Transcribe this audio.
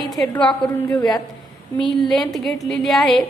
इथे ड्रॉ करून घेऊयात. मी लेंथ घेतलेली आहे.